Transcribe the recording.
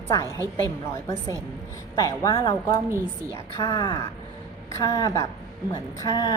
จ่ายให้เต็ม100%แต่ว่าเราก็มีเสียค่าแบบเหมือนค่า